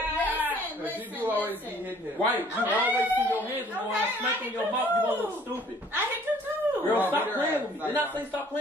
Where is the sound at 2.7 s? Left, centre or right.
Right.